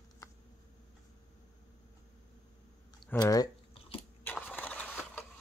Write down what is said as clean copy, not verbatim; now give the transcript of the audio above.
Alright.